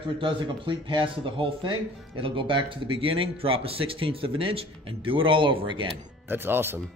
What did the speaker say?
After it does a complete pass of the whole thing, it'll go back to the beginning, drop a 16th of an inch, and do it all over again. That's awesome.